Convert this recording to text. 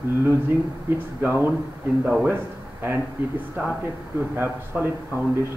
Losing its ground in the West, and it started to have solid foundation.